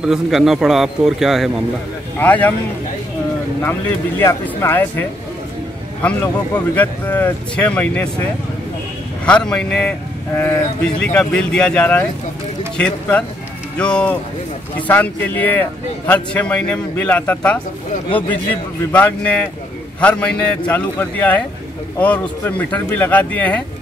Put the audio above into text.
प्रदर्शन करना पड़ा आपको और क्या है मामला? आज हम नामली बिजली ऑफिस में आए थे। हम लोगों को विगत 6 महीने से हर महीने बिजली का बिल दिया जा रहा है खेत पर। जो किसान के लिए हर 6 महीने में बिल आता था वो बिजली विभाग ने हर महीने चालू कर दिया है और उस पर मीटर भी लगा दिए हैं।